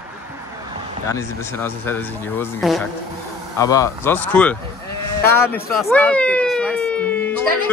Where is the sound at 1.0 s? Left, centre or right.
Centre.